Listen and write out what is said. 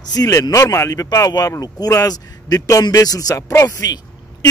S'il est normal, il ne peut pas avoir le courage de tomber sur sa propre fille.